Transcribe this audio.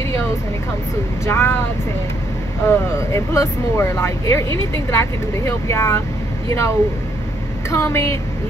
Videos when it comes to jobs and plus more, like anything that I can do to help y'all, you know, comment,